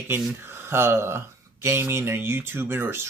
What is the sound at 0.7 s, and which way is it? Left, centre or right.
Speech, right.